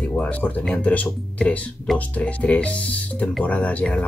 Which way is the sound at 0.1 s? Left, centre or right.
Left.